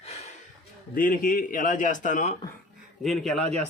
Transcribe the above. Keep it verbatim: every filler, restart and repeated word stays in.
దీనికి ఎలా చేస్తానో దీనికి ఎలా చేస్తానో.